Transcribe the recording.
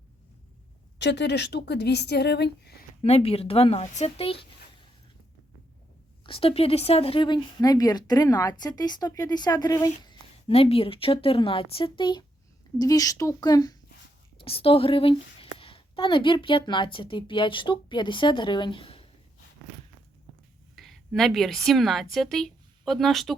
4 штуки 200 гривень. Набір 12 150 гривень. Набір 13 150 гривень. Набір 14 2 штуки 100 гривень. Та набір 15 5 штук 50 гривень. Набір 17 1 штука.